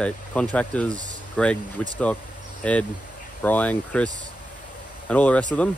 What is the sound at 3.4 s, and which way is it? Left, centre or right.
Speech, centre.